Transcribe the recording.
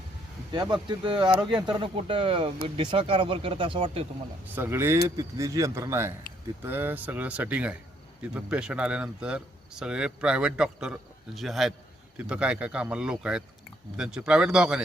त्या बाबतीत आरोग्य यंत्रणा कुठं ढिसाळ कारभार करत असं वाटतंय तुम्हाला? सगळे तिथली जी यंत्रणा आहे, तिथं सगळं सेटिंग आहे. तिथं पेशंट आल्यानंतर सगळे प्रायव्हेट डॉक्टर जे आहेत, तिथं काय काय कामाला लोक आहेत, त्यांचे प्रायव्हेट दवाखाने.